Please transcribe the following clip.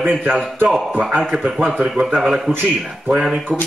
Al top anche per quanto riguardava la cucina. Poi hanno incominciato.